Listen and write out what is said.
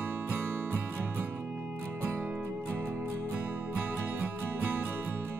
(no speech)